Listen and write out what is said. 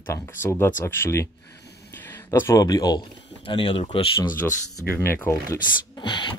tank. So that's probably all. Any other questions, just give me a call, please.